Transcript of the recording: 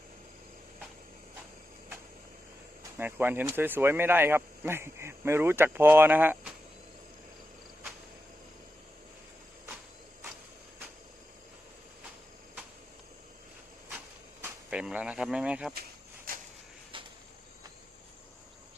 แม่ควรเห็นสวยๆไม่ได้ครับ ไม่รู้จักพอนะฮะ เต็มแล้วนะครับแม่ๆครับ